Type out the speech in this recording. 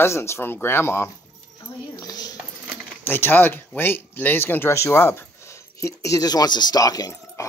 Presents from Grandma. Oh, yeah. Hey, Tug, wait. Leigh's going to dress you up. He just wants a stocking.